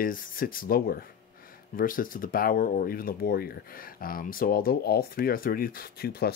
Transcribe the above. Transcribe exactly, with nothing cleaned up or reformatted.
Is sits lower versus to the Bauer or even the Warrior. Um, so although all three are thirty-two plus.